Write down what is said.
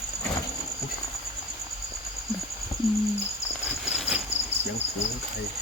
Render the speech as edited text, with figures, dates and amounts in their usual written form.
เสียงผูไทย